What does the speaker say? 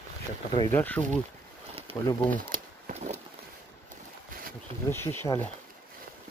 Сейчас тогда и дальше будет. По-любому. Защищали.